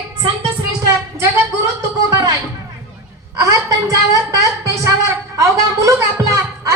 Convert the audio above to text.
संत श्रेष्ठ जगद्गुरु तुकोबाराय. अहत तंजावर तहत पेशावर अवघा मुलूक आपला.